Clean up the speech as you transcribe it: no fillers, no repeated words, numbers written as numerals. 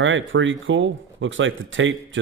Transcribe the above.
All right, pretty cool. Looks like the tape just